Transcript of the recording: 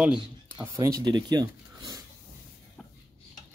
A frente dele aqui, ó.